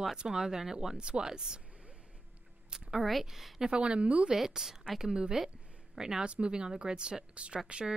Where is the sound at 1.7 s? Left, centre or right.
Right.